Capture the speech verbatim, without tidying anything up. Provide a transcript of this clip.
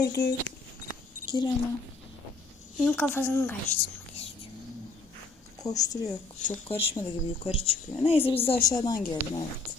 Gördü. Gir hemen. Bunun kafasını karıştırmak istiyorum. Koşturuyor. Çok karışmadı gibi yukarı çıkıyor. Neyse, biz de aşağıdan girelim, evet.